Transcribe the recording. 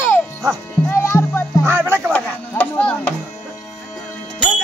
யாரு பார்த்தா? விளக்கமாக.